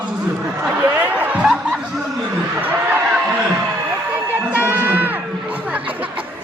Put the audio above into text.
하셨어요. 예. 신랑이었는데. 네. 잘생겼다.